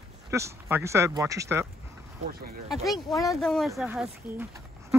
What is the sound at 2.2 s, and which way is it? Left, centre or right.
Speech, right.